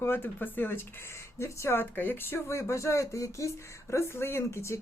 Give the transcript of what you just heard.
Посилочки. Дівчатка, якщо ви бажаєте якісь рослинки чи